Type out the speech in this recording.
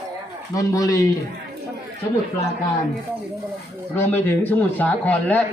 นนทบุรี สมุทรปราการ รวมไปถึงสมุทรสาครและ